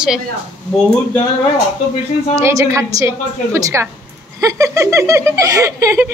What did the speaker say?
বহুত জানা ভাই, অত পেশেন্স। এই যে খাচ্ছে ফুচকা।